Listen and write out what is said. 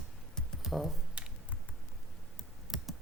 Of.